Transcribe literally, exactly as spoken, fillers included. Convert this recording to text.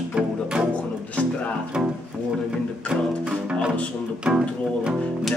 Bode ogen op de straat, woorden in de krant, alles onder controle.